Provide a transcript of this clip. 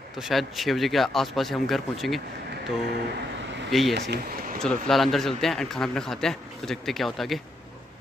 तो शायद 6 बजे के आसपास ही हम घर पहुँचेंगे। तो यही है सीन। चलो फिलहाल अंदर चलते हैं एंड खाना पीना खाते हैं, तो देखते हैं क्या होता है आगे।